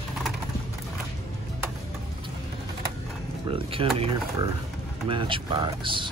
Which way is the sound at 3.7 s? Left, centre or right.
Centre.